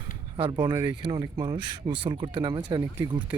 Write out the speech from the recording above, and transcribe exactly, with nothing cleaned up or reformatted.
আর বনের এইখানে অনেক মানুষ গোসল করতে নামে, চাইনিকলি ঘুরতে।